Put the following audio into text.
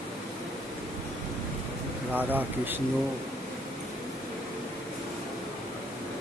Radha Krishna.